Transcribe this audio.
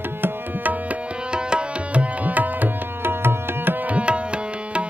(no speech)